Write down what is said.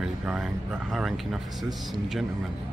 By high-ranking officers and gentlemen.